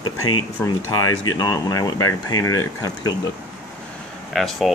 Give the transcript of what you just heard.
The paint from the ties getting on it when I went back and painted it, it kind of peeled the asphalt.